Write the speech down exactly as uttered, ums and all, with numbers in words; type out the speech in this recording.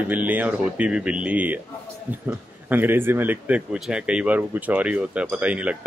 बिल्ली हैं और होती भी बिल्ली ही है। अंग्रेजी में लिखते कुछ हैं, कई बार वो कुछ और ही होता है, पता ही नहीं लगता।